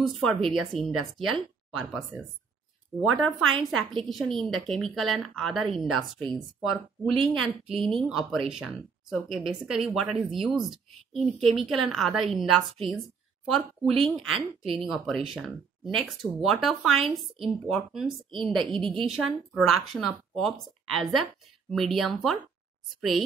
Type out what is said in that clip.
Used for various industrial purposes. Water finds application in the chemical and other industries for cooling and cleaning operation. So, okay, basically water is used in chemical and other industries for cooling and cleaning operation. Next, water finds importance in the irrigation, production of crops as a medium for spraying.